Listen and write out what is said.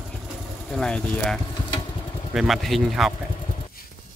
Cái này thì về mặt hình học ấy,